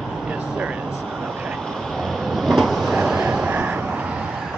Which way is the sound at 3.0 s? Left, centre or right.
Centre.